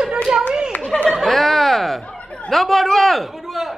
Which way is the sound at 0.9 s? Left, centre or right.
Left.